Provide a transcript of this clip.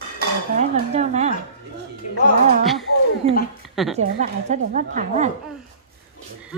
Cái hluas nraug na. Tseem mam txhob daim maj tham na.